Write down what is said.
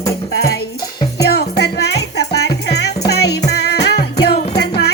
กินไป โยกสันไว้สะบัดหางไปมา โยกสันไว้